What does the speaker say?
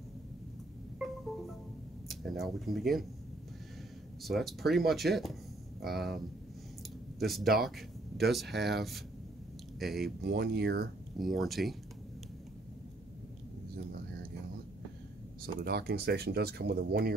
And now we can begin. So that's pretty much it. This dock does have a 1-year warranty. Zoom out here again on it. So the docking station does come with a 1-year